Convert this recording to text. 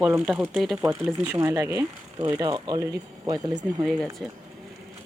কলমটা হতে এটা 45 দিন সময় লাগে, তো এটা অলরেডি 45 দিন হয়ে গেছে।